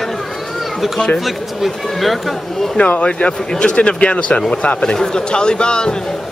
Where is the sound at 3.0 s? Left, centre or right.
Left.